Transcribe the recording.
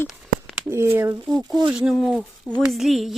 У кожному вузлі.